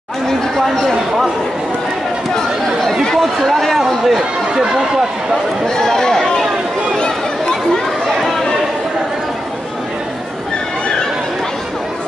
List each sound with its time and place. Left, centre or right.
2.9 s a man's voice: centre
5.8 s a sound: centre
7.0 s chatter: centre